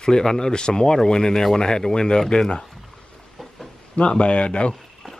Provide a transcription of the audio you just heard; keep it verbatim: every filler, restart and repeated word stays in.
Flip, I noticed some water went in there when I had the window up, didn't I? Not bad though.